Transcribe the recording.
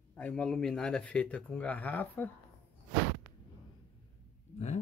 Aí uma luminária feita com garrafa, né?